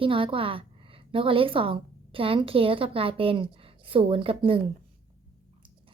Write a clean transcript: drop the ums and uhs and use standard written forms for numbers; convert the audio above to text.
ที่น้อยกว่าเลข 2 ฉะนั้น k ก็จะกลายเป็น 0 กับ 1